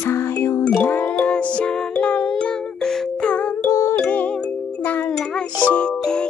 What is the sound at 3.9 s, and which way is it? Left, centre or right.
Music, left.